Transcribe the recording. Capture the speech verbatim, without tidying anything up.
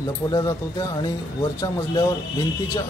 लपवल्या जात होत्या आणि वरच्या मजल्यावर भिंतीच्या.